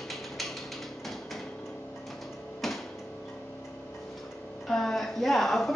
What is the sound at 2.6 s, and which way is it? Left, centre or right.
Music, centre.